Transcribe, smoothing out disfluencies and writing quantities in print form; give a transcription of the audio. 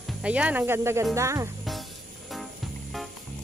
Ayan, ang ganda-ganda.